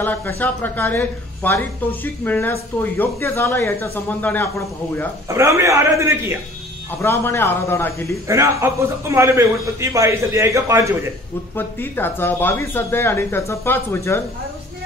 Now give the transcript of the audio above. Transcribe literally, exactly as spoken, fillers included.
त्याला कशा प्रकारे पारितोषिक मिळण्यास तो योग्य झाला याच्या संबंधाने आपण पाहूया. अब्राहम ने आराधना किया. अब्राहमाने आराधना केली. है ना? आपको सबको मालूम है, उत्पत्ति बाईस अध्याय का पांच वचन. उत्पत्ती त्याचा बावीस अध्याय आणि त्याचं पाच वचन. और उसने.